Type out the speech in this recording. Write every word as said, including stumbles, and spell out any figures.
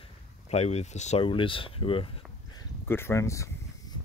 Play with the Solies, who are good friends.